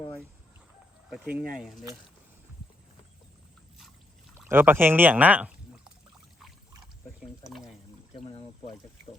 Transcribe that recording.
ปลาเค็งใหญ่หั่นเด้ เออ ปลาเค็งเลี้ยงนะ ปลาเค็งพันธุ์ใหญ่ จะมันเอามาปล่อยจักโต